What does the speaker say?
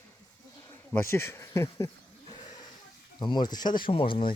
Бачиш? А може, ще дещо можна.